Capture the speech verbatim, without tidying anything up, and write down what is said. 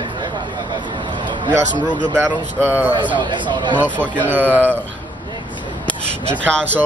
We got some real good battles. Uh, motherfucking uh, Jacasso.